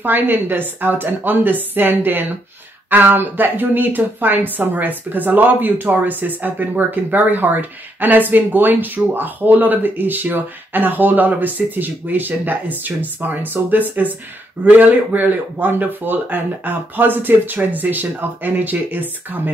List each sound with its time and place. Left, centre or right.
0.0 s speech: right